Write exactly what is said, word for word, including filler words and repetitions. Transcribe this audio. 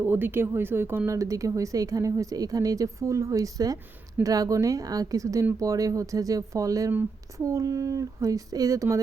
ওদিকে হয়েছে, ওই কর্নারের দিকে হয়েছে, এখানে হয়েছে, এখানে এই যে ফুল হয়েছে ড্রাগনে। আর কিছুদিন পরে হচ্ছে যে ফলের ফুল হয়েছে। এই যে তোমাদের।